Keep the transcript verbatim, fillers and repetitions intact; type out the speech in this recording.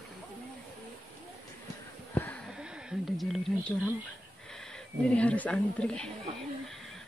Ada jalur yang curam, jadi harus antri.